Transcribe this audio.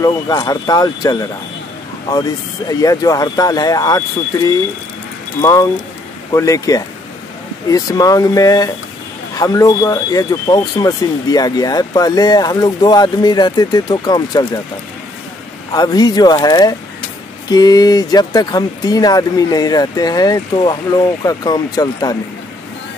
लोगों का हड़ताल चल रहा है और यह जो हड़ताल है 8 सूत्री मांग को लेके है। इस मांग में हम लोग ये जो पॉक्स मशीन दिया गया है, पहले हम लोग 2 आदमी रहते थे तो काम चल जाता था। अभी जो है कि जब तक हम 3 आदमी नहीं रहते हैं तो हम लोगों का काम चलता नहीं।